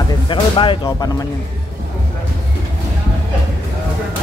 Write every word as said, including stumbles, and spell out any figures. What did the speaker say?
Pero di ba, tropa naman yun.